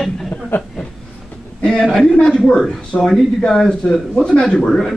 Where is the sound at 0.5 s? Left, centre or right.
Left.